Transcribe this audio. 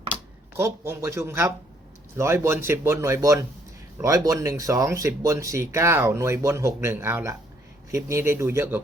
ครบองค์ประชุมครับ100บน10บนหน่วยบน100บน12 10บน49หน่วยบน61เอาละคลิปนี้ได้ดูเยอะกว่า